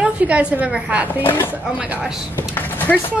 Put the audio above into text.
Don't know if you guys have ever had these. Oh my gosh. Personally,